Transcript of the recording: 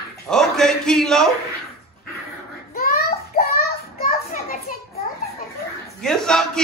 Okay, Kilo. Go, go, go, go, go, go. Get some,